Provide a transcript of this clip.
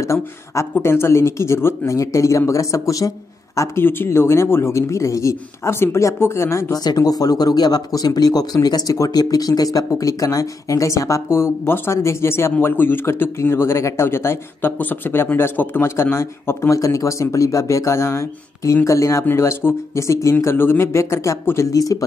करता हूँ, आपको टेंशन लेने की जरूरत नहीं है। टेलीग्राम वगैरह सब कुछ है, आपकी जो चीज़ लॉगिन है वो लॉगिन भी रहेगी। अब सिंपली आपको क्या करना है, सेटिंग को फॉलो करोगे। अब आपको सिंपली एक ऑप्शन मिलेगा सिक्योरिटी एप्लीकेशन का, इस पर आपको क्लिक करना है। एंड गाइस यहाँ पर आपको बहुत सारे जैसे आप मोबाइल को यूज करते हो क्लीनर वगैरह इकट्ठा हो जाता है, तो आपको सबसे पहले अपने डिवाइस को ऑप्टिमाइज करना है। ऑप्टिमाइज करने के बाद सिंपली आप बैक आ जाना है, क्लीन कर लेना अपने डिवाइस को। जैसे क्लीन कर लोगे, मैं बैक करके आपको जल्दी से।